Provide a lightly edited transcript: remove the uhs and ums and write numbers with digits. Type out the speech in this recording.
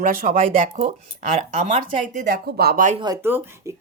সবাই দেখো। আর আমার চাইতে দেখো বাবাই হয়তো।